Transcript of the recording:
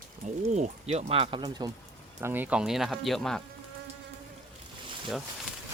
โอ้เยอะมากครับท่านผู้ชมรังนี้กล่องนี้นะครับ เยอะมาก เดี๋ยว